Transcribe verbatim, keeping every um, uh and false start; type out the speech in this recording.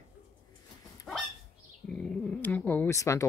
Well, we spent